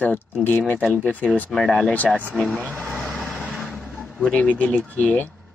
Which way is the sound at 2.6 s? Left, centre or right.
Right.